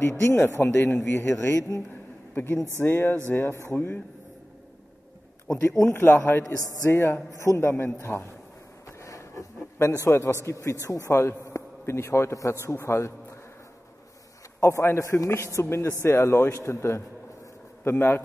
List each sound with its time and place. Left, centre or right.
0.3 s a man's voice: left
1.9 s a sound: left
2.8 s a man's voice: left
5.6 s a man's voice: left
8.8 s a sound: left
10.4 s speech: left
11.1 s a man's voice: left
14.6 s a man's voice: left
17.8 s a man's voice: left